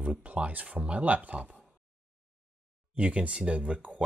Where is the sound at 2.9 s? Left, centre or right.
Right.